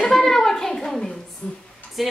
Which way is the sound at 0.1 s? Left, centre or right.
Centre.